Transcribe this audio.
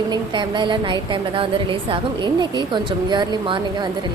Evening டைமில் இல்லை night டைமில் தான் வந்து ரிலீஸ் ஆகும். இன்றைக்கி கொஞ்சம் இயர்லி மார்னிங்கே வந்து.